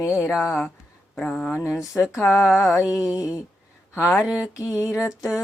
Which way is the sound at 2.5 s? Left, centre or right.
Centre.